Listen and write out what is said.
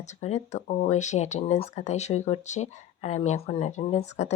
করে। তো ও এসে অ্যাটেন্ডেন্স খাতায় সই করছে, আর আমি এখন অ্যাটেন্ডেন্স খাতায়।